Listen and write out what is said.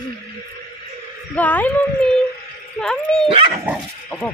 Bye mummy mummy.